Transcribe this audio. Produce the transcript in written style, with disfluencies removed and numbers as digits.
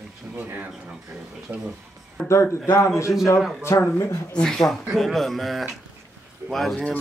You can, I don't care. But Dirt to diamonds, you know, turn them. Hey, look, man. YGM.